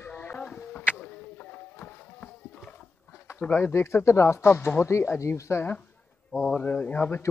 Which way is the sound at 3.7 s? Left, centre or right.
Left.